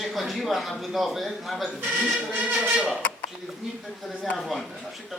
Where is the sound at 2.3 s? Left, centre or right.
Right.